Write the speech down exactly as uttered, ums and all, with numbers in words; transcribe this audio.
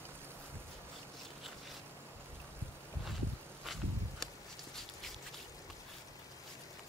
(no speech)